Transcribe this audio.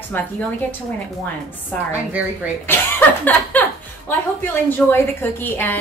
Month. You only get to win it once. Sorry. I'm very grateful. Well, I hope you'll enjoy the cookie and